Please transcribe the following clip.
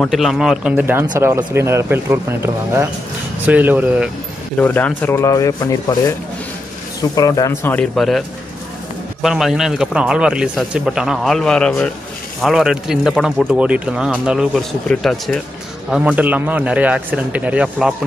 மட்டும் இல்லாமல் அவருக்கு வந்து டான்ஸர் ஆகல சொல்லி நிறைய பேர் ட்ரோல் பண்ணிட்டு இருந்தாங்க. ஸோ இதில் ஒரு டான்ஸர் ரோலாகவே பண்ணியிருப்பார். சூப்பராக டான்ஸும் ஆடியிருப்பார். அப்புறம் பார்த்தீங்கன்னா இதுக்கப்புறம் ஆழ்வார் ரிலீஸ் ஆச்சு. பட் ஆனால் ஆழ்வார் எடுத்துகிட்டு இந்த படம் போட்டு ஓடிட்டு இருந்தாங்க. அந்த அளவுக்கு ஒரு சூப்பர் ஹிட் ஆச்சு. அது மட்டும் இல்லாமல் நிறைய ஆக்சிடென்ட்டு, நிறையா ஃப்ளாப்புன்னு.